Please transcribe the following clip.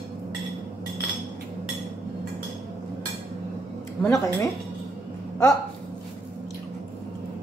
Mana kayo, me? Ah!